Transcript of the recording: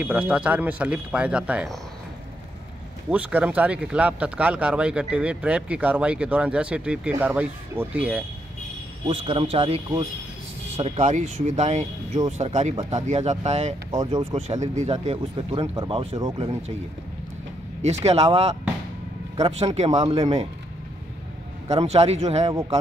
भ्रष्टाचार में संलिप्त पाया जाता है, उस कर्मचारी के खिलाफ तत्काल कार्रवाई करते हुए ट्रैप की कार्रवाई के दौरान जैसे ट्रैप की कार्रवाई होती है, उस कर्मचारी को सरकारी सुविधाएं जो सरकारी भत्ता दिया जाता है और जो उसको सैलरी दी जाती है उस पर तुरंत प्रभाव से रोक लगनी चाहिए। इसके अलावा करप्शन के मामले में कर्मचारी जो है वो।